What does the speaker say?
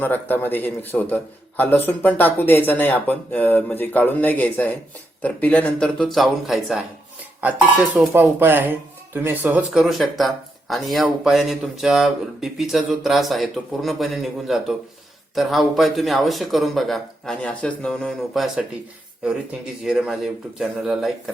रक्तामध्ये हे मिक्स होतं. हा लसूण पण टाकू द्यायचा नाही आपण, म्हणजे काढून नाही घ्यायचा आहे, तर पिल्यानंतर तो चावून खायचा आहे. अतिशय सोपा उपाय आहे, तुम्ही सहज करू शकता आणि या उपायाने तुमच्या बीपीचा जो त्रास आहे तो पूर्णपणे निघून जातो. तर हा उपाय तुम्ही अवश्य करून बघा आणि अशाच नवनवीन उपायासाठी everything is here माझ्या युट्यूब चॅनलला लाईक करा.